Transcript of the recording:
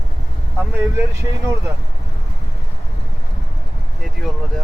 Ama evleri şeyin orada. Ne diyorlar ya?